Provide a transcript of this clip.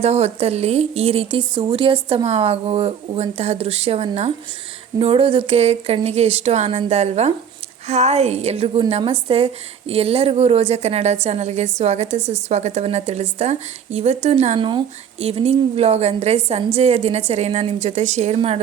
ಹೊತ್ತಲ್ಲಿ ಈ ರೀತಿ ಸೂರ್ಯಾಸ್ತಮವಾಗುವಂತಹ ದೃಶ್ಯವನ್ನು ನೋಡೋದಕ್ಕೆ ಕಣ್ಣಿಗೆ ಎಷ್ಟು ಆನಂದ ಅಲ್ವಾ? ಹಾಯ್ ಎಲ್ರಿಗೂ ನಮಸ್ತೆ. ಎಲ್ಲರಿಗೂ ರೋಜಾ ಕನ್ನಡ ಚಾನಲ್ಗೆ ಸ್ವಾಗತ ಸುಸ್ವಾಗತವನ್ನು ತಿಳಿಸ್ತಾ, ಇವತ್ತು ನಾನು ಈವ್ನಿಂಗ್ ವ್ಲಾಗ್ ಅಂದರೆ ಸಂಜೆಯ ದಿನಚರಿಯನ್ನು ನಿಮ್ಮ ಜೊತೆ ಶೇರ್.